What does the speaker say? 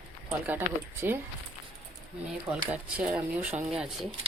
ফল কাটা হচ্ছে, মেয়ে ফল কাটছে আর আমিও সঙ্গে আছি।